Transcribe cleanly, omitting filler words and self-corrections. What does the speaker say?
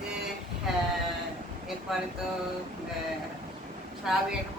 যে এরপরে তো স্বাভাবিক একটা।